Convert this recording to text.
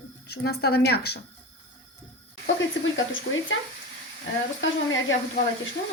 Щоб вона стала м'якша. Поки цибулька тушкується, розкажу вам, як я готувала тішню.